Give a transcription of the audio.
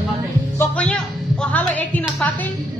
Pokoknya, ó halo acting nafatin,